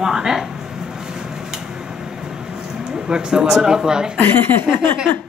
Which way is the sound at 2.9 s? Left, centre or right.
Centre.